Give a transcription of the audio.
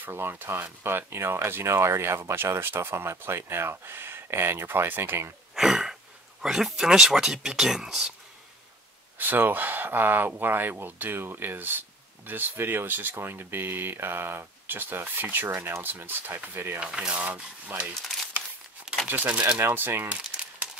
For a long time. But, you know, as you know, I already have a bunch of other stuff on my plate now, and you're probably thinking, will he finish what he begins? So, what I will do is, this video is just going to be just a future announcements type of video. You know, just announcing